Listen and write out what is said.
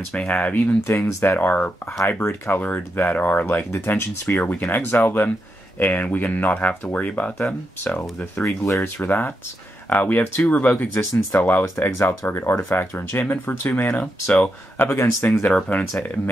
May have, even things that are hybrid colored that are like Detention Sphere, we can exile them and we can not have to worry about them. So the 3 Glares for that. We have 2 Revoke Existence to allow us to exile target artifact or enchantment for 2 mana. So up against things that our opponents